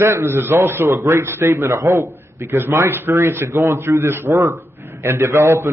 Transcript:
Sentence is also a great statement of hope, because my experience of going through this work and developing